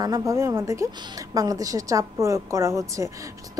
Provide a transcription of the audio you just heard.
নানাভাবে আমাদেরকে বাংলাদেশের চাপ প্রয়োগ করা হচ্ছে। তো।